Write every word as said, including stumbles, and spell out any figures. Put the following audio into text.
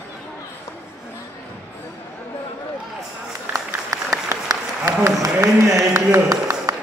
आपण सगळ्यांनी ऐकलं.